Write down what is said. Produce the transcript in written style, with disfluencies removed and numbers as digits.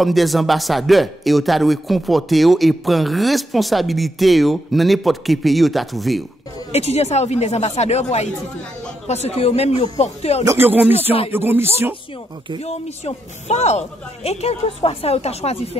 Kòm des anbasadè e yo ta dwe konpòte yo e pran responsabilite yo nan nenpòt ki peyi yo ta twouve yo. Etidyan sa yo vin des ambassadeurs pou Ayiti tou. Paske yo menm yo porteur de. Donk yo gon misyon, yo gon misyon. Yo yon misyon fò. E kèlkeswa sa yo ta chwazi fè.